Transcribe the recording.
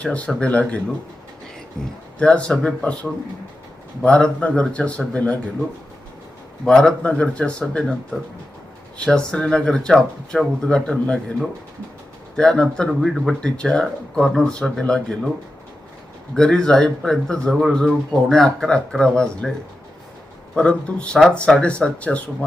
सभेला गेलो. त्या सभेपासून भारतनगरच्या सभेला गेलो. भारतनगरच्या सभेनंतर शास्त्रीनगरच्या ऑफिसच्या उद्घाटनाला गेलो. त्यानंतर वीटभट्टीच्या कॉर्नर सभेला गेलो. घरी जाईपर्यंत जवळजवळ 10:45, 11 वाजले, परंतु 7, 7:30च्या सुमारास.